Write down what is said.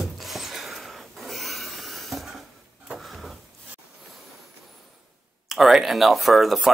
Alright, and now for the fun